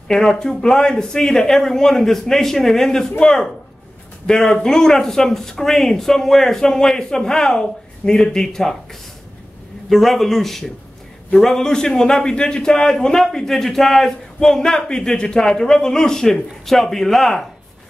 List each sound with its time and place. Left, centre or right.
0.1 s a man's voice: centre
9.8 s a man's voice: centre